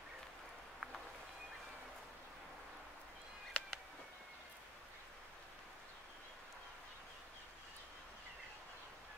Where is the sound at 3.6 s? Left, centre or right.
Centre.